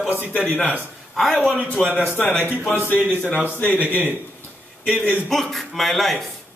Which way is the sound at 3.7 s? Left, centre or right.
Right.